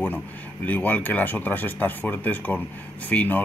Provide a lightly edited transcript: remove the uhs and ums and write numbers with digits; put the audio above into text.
Bueno, igual que las otras estas fuertes con finos.